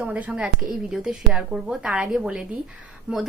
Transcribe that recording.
তোমাদের সঙ্গে আজকে এই ভিডিওতে শেয়ার করব। তার আগে বলে দিই, মধ্য